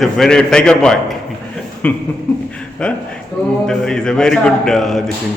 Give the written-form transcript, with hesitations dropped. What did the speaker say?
Very tiger boy. Is a very good this thing.